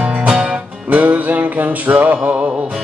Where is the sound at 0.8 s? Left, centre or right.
Right.